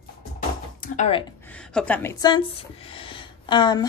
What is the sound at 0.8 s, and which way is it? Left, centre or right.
Speech, centre.